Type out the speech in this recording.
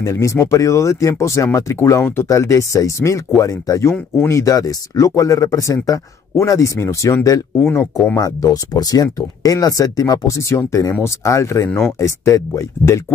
En el mismo periodo de tiempo se han matriculado un total de 6.041 unidades, lo cual le representa una disminución del 1,2%. En la séptima posición tenemos al Renault Stepway. Del